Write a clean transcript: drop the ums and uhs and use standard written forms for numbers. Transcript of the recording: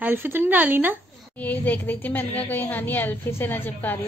एल्फी तो नहीं डाली ना? यही देख रही थी, मैंने कहा कहीं हानि एल्फी से ना चिपका रही।